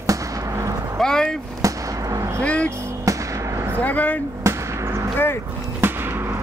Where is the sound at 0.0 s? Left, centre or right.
Right.